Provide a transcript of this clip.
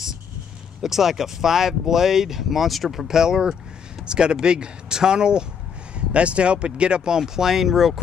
Looks like a 5-blade monster propeller. It's got a big tunnel. That's to help it get up on plane real quick.